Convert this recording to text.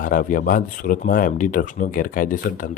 બહાર આવ્યા બાદ સુરતમાં એમડી ડ્રગ્સનો ગેરકાયદેસર ધંધો.